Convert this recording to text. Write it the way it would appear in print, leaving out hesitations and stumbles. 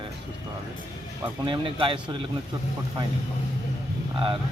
সুস্থ হবে। আর কোনো এমনি গায়ের শরীরে কোনো চোটফোট হয়নি। আর।